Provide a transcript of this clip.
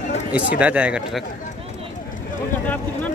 इस सीधा जाएगा ट्रक।